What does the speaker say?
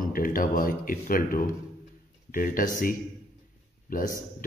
Delta y equal to delta c plus.